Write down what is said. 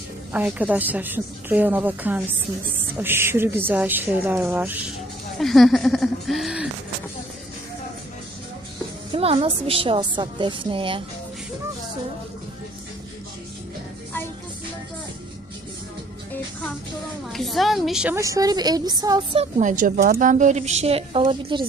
Arkadaşlar, şu reyona bakar mısınız? Aşırı güzel şeyler var. Değil mi? Nasıl bir şey alsak Defne'ye? Nasıl? Arkasında da pantolon var. Güzelmiş ama şöyle bir elbise alsak mı acaba? Ben böyle bir şey alabiliriz.